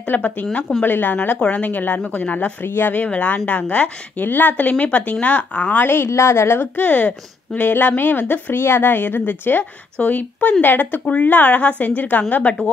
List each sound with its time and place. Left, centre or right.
0.0 s a woman's voice: left
2.6 s speech: left
3.0 s speech: left
4.2 s a woman's voice: left
5.9 s a woman's voice: left
6.8 s speech: left
10.0 s a woman's voice: left